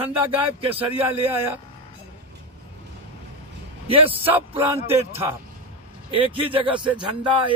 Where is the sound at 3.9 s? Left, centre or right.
Centre.